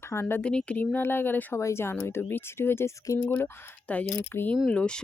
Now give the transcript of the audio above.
ঠান্ডার দিনে ক্রিম না লাগালে সবাই জানোই তো বিচ্ছিরি হয়ে যায় স্কিনগুলো, তাই জন্য ক্রিম, লোশন।